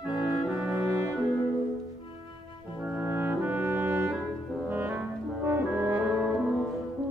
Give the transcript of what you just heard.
(no speech)